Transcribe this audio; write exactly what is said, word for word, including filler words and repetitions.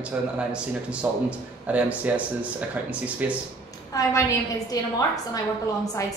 And I'm a senior consultant at M C S's accountancy space. Hi, my name is Dana Marks and I work alongside